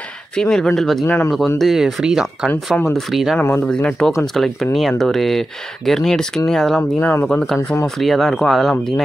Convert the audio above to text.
Female bundle பார்த்திங்கன்னா நம்மளுக்கு வந்து ஃப்ரீ தான், கன்ஃபார்ம் வந்து ஃப்ரீ தான். நம்ம வந்து பார்த்திங்கன்னா டோக்கன்ஸ் கலெக்ட் பண்ணி அந்த ஒரு கெர்னேட் ஸ்கின்னு அதெல்லாம் பார்த்திங்கன்னா நமக்கு வந்து கன்ஃபார்மாக ஃப்ரீயாக தான் இருக்கும். அதெல்லாம் பார்த்திங்கன்னா.